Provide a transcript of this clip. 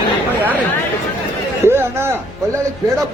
ಏ ಅಣ್ಣ, ಕೊಳ್ಳಾಳಿ ಬೇಡ.